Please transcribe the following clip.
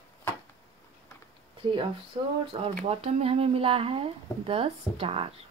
Three of swords और bottom में हमें मिला है the star.